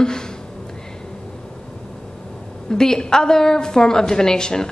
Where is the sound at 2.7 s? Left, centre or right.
Left.